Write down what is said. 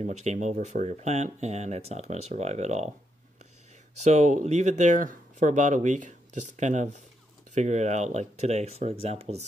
Much game over for your plant, and it's not going to survive at all. So leave it there for about a week, just kind of figure it out. Like today, for example, it's